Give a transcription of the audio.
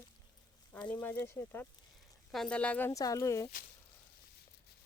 आणि माझ्या शेतात कांदा लागण चालू आहे.